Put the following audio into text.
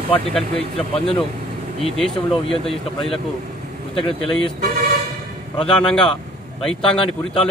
Party కలిపి ఇచ్చిన బంద్ను ఈ దేశంలో విజయవంతం చేసిన ప్రజలకు కృతజ్ఞత తెలియజేస్తూ, ప్రధానంగా రైతాంగాన్ని కురితాలు.